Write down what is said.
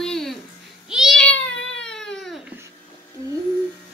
Yeah!